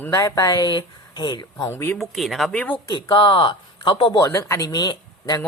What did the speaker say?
ได้ไปเพจของวิบุกินะครับวิบุกิก็เขาโปรโมทเรื่องอนิเมะอย่าง